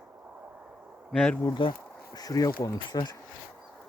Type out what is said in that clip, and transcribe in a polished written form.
Meğer burada şuraya konmuşlar.